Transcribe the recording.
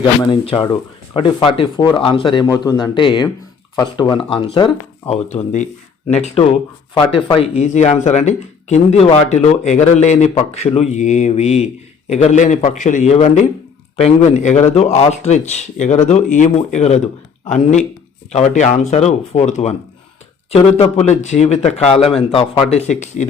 గమనించాడు. కాబట్టి 44 ఆన్సర్ ఏమవుతుందంటే first one answer అవుతుంది. Next 45 easy answer అండి. కింది వాటిలో ఎగరలేని పక్షులు ఏవి? ఎగరలేని పక్షులు ఏవండి? పెంగ్విన్ ఎగరదు, ఆస్ట్రిచ్ ఎగరదు, ఈము ఎగరదు, అన్నీ. కాబట్టి answer fourth one. చిరుతపులి జీవిత కాలం ఎంత? 46. ఇది.